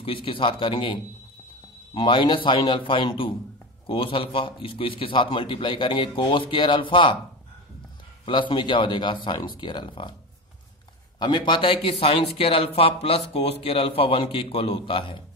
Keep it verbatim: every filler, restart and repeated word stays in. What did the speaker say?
इसको इसके साथ करेंगे minus sine alpha into cos alpha, इसको इसके साथ मल्टीप्लाई करेंगे cos square alpha plus में क्या हो जाएगा sine square alpha. हमें पता है कि sine square alpha plus cos square alpha one के इक्वल होता है।